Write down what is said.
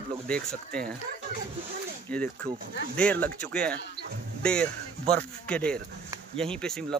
लोग देख सकते हैं, ये देखो ढेर लग चुके हैं, ढेर बर्फ के ढेर। यहीं पे शिमला।